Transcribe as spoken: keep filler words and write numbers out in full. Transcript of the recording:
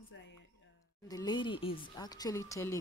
The lady is actually telling.